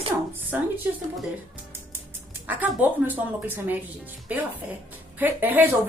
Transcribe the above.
Não, sangue de Jesus tem poder. Acabou com o meu estômago aqueles remédios, gente. Pela fé. Resolveu.